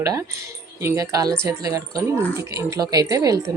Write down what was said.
కూడా ఇంకా కాళ్ళ చేతులు కడుక్కొని ఇంట్లోకి అయితే వెళ్తున్నాం.